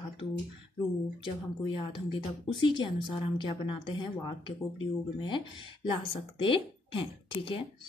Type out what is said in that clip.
धातु रूप जब हमको याद होंगे तब उसी के अनुसार हम क्या बनाते हैं, वाक्य को प्रयोग में ला सकते हैं, ठीक है।